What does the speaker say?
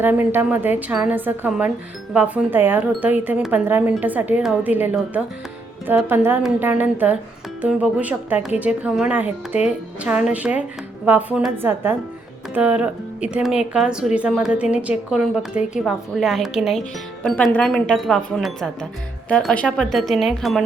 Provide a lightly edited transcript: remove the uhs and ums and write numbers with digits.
15 मिनटामध्ये छान असं खमण वाफून तयार होतं. इथे मी 15 मिनटासाठी राहू दिलेलं होतं. तर 15 मिनटानंतर तुम्ही बघू शकता की जे खमण आहेत ते छान असे वाफूनच जातात. तर इथे मी एका सुरीच्या मदतीने चेक करून बघते की वाफवले आहे की नाही, पण 15 मिनटात वाफूनच जातात. तर अशा पद्धतीने खमण.